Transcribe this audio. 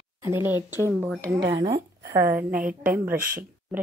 അതിലേറ്റവും ഇമ്പോർട്ടന്റ് ആണ് night time brushing.